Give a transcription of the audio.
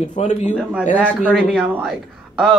In front of you. Then my back hurting me. I'm like, oh.